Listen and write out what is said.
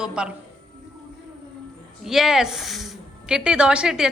Super. Yes, കിട്ടി, ദോശ കിട്ടി.